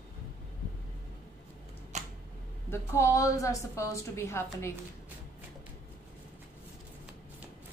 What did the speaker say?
The calls are supposed to be happening.